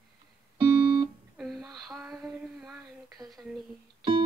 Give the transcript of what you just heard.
In my heart and mind, 'cause I need.